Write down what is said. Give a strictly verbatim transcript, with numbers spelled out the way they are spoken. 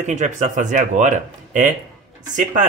Que a gente vai precisar fazer agora é separar.